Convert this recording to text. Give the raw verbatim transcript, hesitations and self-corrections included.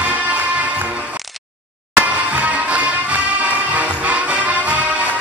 (no speech)